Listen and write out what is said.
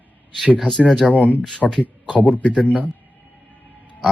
শেখ হাসিনা যেমন সঠিক খবর পেতেন না।